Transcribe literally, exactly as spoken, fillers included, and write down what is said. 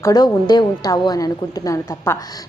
ఎక్కడో ఉండే ఉంటావు అని అనుకుంటున్నాను తప్ప.